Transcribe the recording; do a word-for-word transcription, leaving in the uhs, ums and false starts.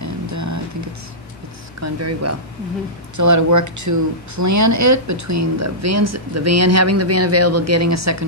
And uh, I think it's, it's gone very well. It's a lot of work to plan it between the vans, the van, having the van available, getting a second